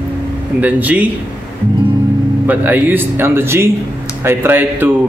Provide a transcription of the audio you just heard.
And then G, but I used on the G, I try to